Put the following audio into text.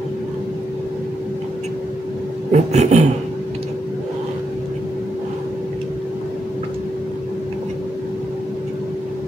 (no speech)